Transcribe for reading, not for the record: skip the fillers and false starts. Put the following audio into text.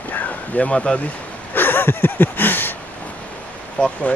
जय माता दी। Fuck.